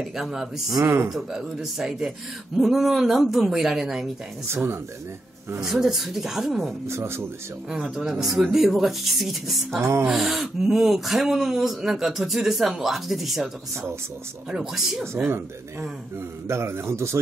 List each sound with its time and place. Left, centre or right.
0.1 s speech: centre
5.6 s speech: centre
6.9 s a man's voice: right
7.7 s a man's voice: centre
9.8 s a man's voice: right
10.0 s speech: centre
14.5 s speech: centre
16.4 s a man's voice: right